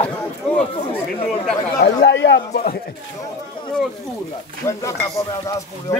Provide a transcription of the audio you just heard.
Me know Blacker. A liar, boy. No school. When Blacker come out of school,